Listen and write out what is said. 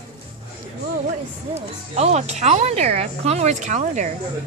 Whoa, what is this? Oh, a calendar! A Clone Wars calendar.